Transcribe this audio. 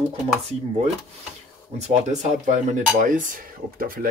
2,7 Volt. Und zwar deshalb, weil man nicht weiß, ob da vielleicht